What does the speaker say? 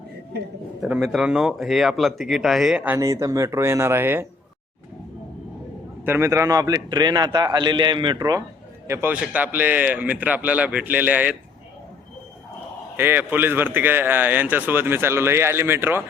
तर मित्रांनो, हे आपला तिकीट आहे आणि इथं मेट्रो येणार आहे. तर मित्रांनो, आपली ट्रेन आता आलेली आहे मेट्रो. हे पाहू शकता, आपले मित्र आपल्याला भेटलेले आहेत. हे पोलीस भरती काय यांच्यासोबत मी चाललेलो. हे आली मेट्रो.